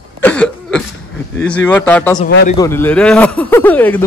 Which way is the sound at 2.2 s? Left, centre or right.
Left.